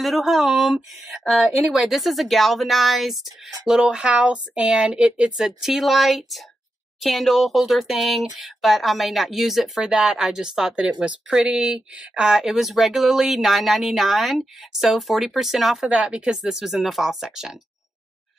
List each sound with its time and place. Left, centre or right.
0.0 s speech: centre
3.8 s speech: centre
10.9 s speech: right; by 17.6 s centre